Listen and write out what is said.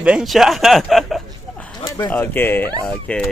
Bencher. Okay.